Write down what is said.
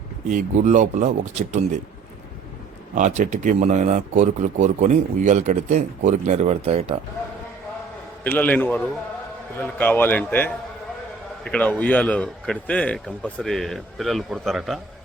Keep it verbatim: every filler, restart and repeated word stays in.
ఈ గుడి లోపల ఒక చెట్టు ఉంది. ఆ చెట్టుకి మనం ఏమైనా కోరికలు కోరుకొని ఉయ్యాలు కడితే కోరికలు నెరవేరుతాయట. పిల్లలు లేని వారు పిల్లలు కావాలంటే ఇక్కడ ఉయ్యాలు కడితే కంపల్సరీ పిల్లలు పుడతారట.